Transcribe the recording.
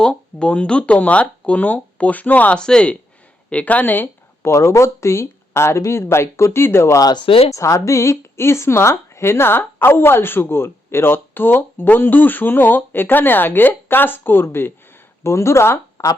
বন্ধু, তোমার কোনো প্রশ্ন আছে? এখানে পরবর্তী আরবি বাক্যটি দেওয়া আছে, সাদিক ইসমা হেনা আউয়াল সুগল। এর অর্থ বন্ধু শুনো, এখানে আগে কাজ করবে। বন্ধুরা।